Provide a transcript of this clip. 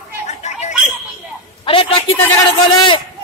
अरे टक्की त्याच्याकडे गोल आहे.